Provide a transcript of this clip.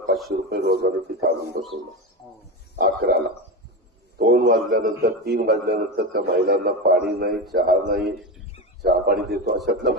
500 रुपये रोजानं तिथं आणून बसवलं. 11ला, 2 वाजल्यानंतर, 3 वाजल्यानंतर त्या महिलांना पाणी नाही, चहा नाही, चहा पाणी देतो अशातला.